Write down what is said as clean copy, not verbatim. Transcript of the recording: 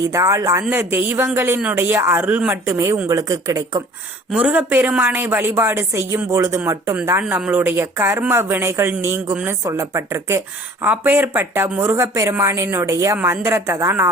செய்தால் அந்த தெய்வங்களினுடைய அருள் மட்டுமே உங்களுக்கு கிடைக்கும். முருகப்பெருமானை வழிபாடு செய்யும் பொழுது மட்டும்தான் நம்மளுடைய கர்ம வினைகள் நீங்கும்னு சொல்லப்பட்டிருக்கு. அப்பேற்பட்ட முருகப்பெருமானினுடைய மந்திரத்தை தான் நான்